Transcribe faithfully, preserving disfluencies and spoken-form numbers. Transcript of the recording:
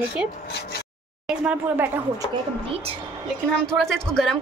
देखिए हमारा पूरा बैटर हो चुका है कंप्लीट, लेकिन हम थोड़ा सा इसको गर्म।